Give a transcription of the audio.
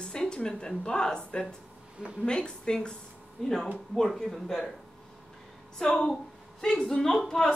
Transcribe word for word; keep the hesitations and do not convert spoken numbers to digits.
Sentiment and buzz that makes things, you know, work even better. So things do not pass.